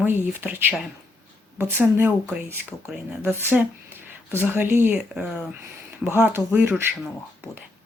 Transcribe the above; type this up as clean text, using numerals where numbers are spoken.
Ми її втрачаємо. Бо це не українська Україна. Да це взагалі багато вирученого буде.